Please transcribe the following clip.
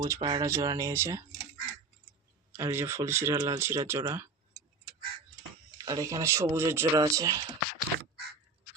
সবুজ পায়রা জোড়া নিয়েছে। আর এই যে ফুল শিরা লাল শিরার জোড়া, আর এখানে সবুজের জোড়া আছে।